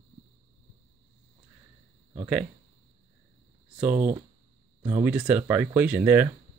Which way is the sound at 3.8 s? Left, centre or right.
Centre.